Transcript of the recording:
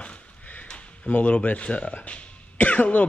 I'm a little bit